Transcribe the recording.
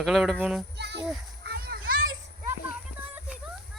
മക്കളെവിടെ പോണു?